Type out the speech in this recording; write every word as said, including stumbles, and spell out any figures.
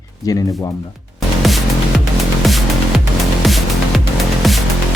জেনে নেব আমরা।